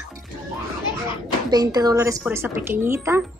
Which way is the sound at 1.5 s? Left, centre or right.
Centre.